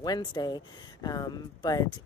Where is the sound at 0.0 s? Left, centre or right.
Centre.